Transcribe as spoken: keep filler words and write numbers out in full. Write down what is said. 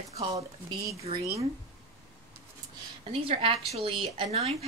It's called Be Green. And these are actually a nine